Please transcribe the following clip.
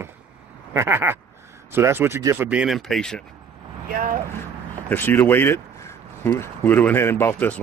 So that's what you get for being impatient. Yep. If she'd have waited, we would have went ahead and bought this one.